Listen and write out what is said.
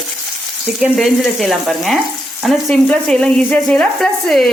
Chicken ரேஞ்சில் செய்யலாம் பாருங்கள். ஆனால் சிம்பிளாக செய்யலாம், ஈஸியாக செய்யலாம். ப்ளஸ்.